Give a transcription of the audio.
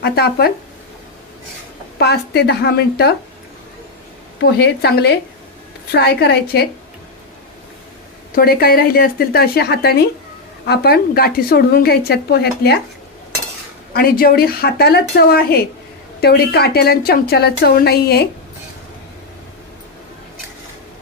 आता आपण 5 ते 10 मिनिटं पोहे चांगले फ्राय करायचे. थोडे काही राहिले असतील तर असे हाताने आपण गाठी सोडवून घ्यायच्यात पोह्यातल्या. आणि जेवढी हाताला चव आहे तेवढी काट्याला आणि चमच्याला चव नाहीये.